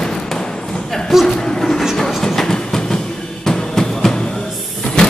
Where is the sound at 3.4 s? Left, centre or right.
Centre.